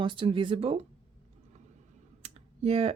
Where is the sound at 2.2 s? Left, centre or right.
Right.